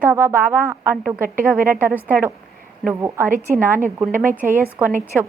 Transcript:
బావా అంటూ గట్టిగా విరాట్ అరుస్తాడు. నువ్వు అరిచినా నీ గుండె మీద చేసుకొని చెప్పు.